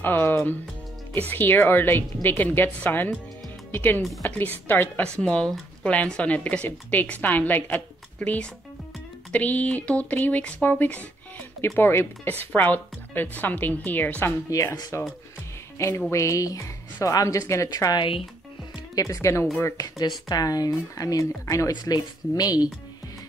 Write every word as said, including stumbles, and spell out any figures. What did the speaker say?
um, is here or like they can get sun, you can at least start a small plants on it, because it takes time, like at least three, two, three weeks, four weeks before it sprout something here, some, yeah. So anyway, so I'm just gonna try if it's gonna work this time. I mean, I know it's late May.